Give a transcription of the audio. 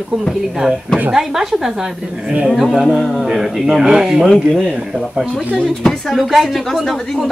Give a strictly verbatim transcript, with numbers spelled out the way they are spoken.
Como que ele dá? É. Ele dá embaixo das árvores, né? É, ele dá na, na é. mangue, né? Aquela parte de Muita gente mangue. Lugar pensava que esse negócio que quando, dava de quando